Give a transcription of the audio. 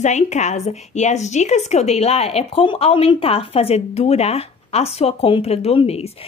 Usar em casa. E as dicas que eu dei lá é como aumentar, fazer durar a sua compra do mês.